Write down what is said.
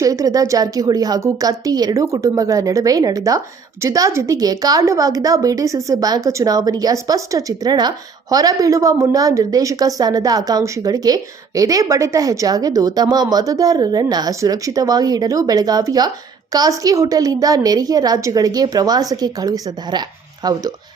ಕ್ಷೇತ್ರದ ಜಾರಕಿಹೊಳಿ ಹಾಗೂ ಕತ್ತಿ ಎರಡೂ ಕುಟುಂಬಗಳ ನಡುವೆ ನಡೆದ ಜಿದ್ದಾಜಿದ್ದಿಗೆ ಕಾರಣವಾಗಿದ್ದ ಬಿಡಿಸಿಸಿ ಬ್ಯಾಂಕ್ ಚುನಾವಣೆಯ ಸ್ಪಷ್ಟ ಚಿತ್ರಣ ಹೊರಬೀಳುವ ಮುನ್ನ ನಿರ್ದೇಶಕ ಸ್ಥಾನದ ಆಕಾಂಕ್ಷಿಗಳಿಗೆ ಎದೆ ಬಡಿತ ಹೆಚ್ಚಾಗಿದ್ದು, ತಮ್ಮ ಮತದಾರರನ್ನ ಸುರಕ್ಷಿತವಾಗಿ ಇಡಲು ಬೆಳಗಾವಿಯ ಖಾಸಗಿ ಹೋಟೆಲ್ನಿಂದ ನೆರೆಯ ರಾಜ್ಯಗಳಿಗೆ ಪ್ರವಾಸಕ್ಕೆ ಕಳುಹಿಸಿದ್ದಾರೆ. ಹೌದು.